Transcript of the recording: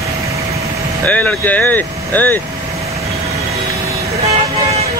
ए लड़के, ए ए।